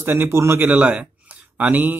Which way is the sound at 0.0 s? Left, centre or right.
Right.